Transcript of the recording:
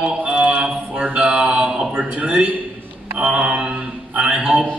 For the opportunity, and I hope.